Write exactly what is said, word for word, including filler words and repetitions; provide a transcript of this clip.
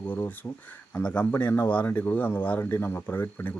ஒரு வருஷம் அந்த கம்பெனி என்ன வாரண்டி கொடுக்குதோ அந்த வாரண்டி நம்ம ப்ரொவைட் பண்ணி.